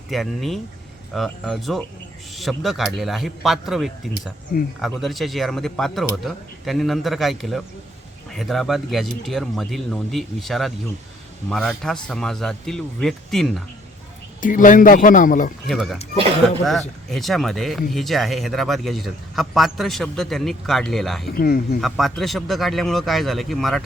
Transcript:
त्यांनी जो शब्द काढलेला आहे पात्र व्यक्तींचा, अगोदरच्या GRमध्ये पात्र होतं, त्यांनी नंतर काय केलं, हैदराबाद गॅझेटियरमधील नोंदी विचारात घेऊन मराठा समाजातील व्यक्तींना ती लाईन दाखवा ना आम्हाला. हे बघा, आता ह्याच्यामध्ये हे जे आहे हैदराबाद गॅझेटियर, हा पात्र शब्द त्यांनी काढलेला आहे. हा पात्र शब्द काढल्यामुळं काय झालं की मराठा